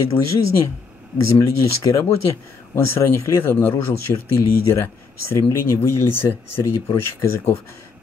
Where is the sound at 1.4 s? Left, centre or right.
Left.